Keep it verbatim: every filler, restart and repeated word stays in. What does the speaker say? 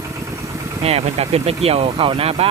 แม่เพิ่นก็ขึ้นไปเกี่ยวเข้าหน้าบ้าน